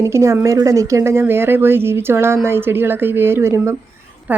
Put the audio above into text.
എനിക്കിനി അമ്മയുടെ നിൽക്കേണ്ട, ഞാൻ വേറെ പോയി ജീവിച്ചോളാം എന്നാ ഈ ചെടികളൊക്കെ ഈ വേര് വരുമ്പം.